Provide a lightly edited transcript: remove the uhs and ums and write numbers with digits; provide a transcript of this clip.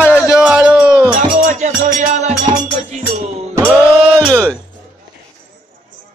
वाळो. नागोबाच्या सोर्याला जाम कची दोन. होय.